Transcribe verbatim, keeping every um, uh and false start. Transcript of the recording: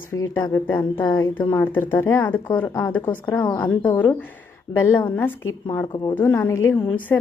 Sweet ಆಗುತ್ತೆ ಅಂತ ಇದು ಮಾಡ್ತಿರ್ತಾರೆ. ಅದಕ್ಕೋರ್ ಅದಕ್ಕೋಸ್ಕರ ಅಂಥವರು ಬೆಲ್ಲವನ್ನು ಸ್ಕಿಪ್ ಮಾಡ್ಕೋಬೋದು. ನಾನಿಲ್ಲಿ ಹುಣಸೆ.